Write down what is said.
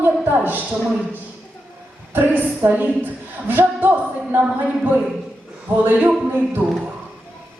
Пам'ятай щомить. 300 літ, вже досить нам ганьби, волелюбний дух.